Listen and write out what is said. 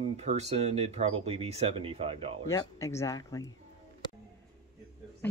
Person, it'd probably be $75. Yep, exactly.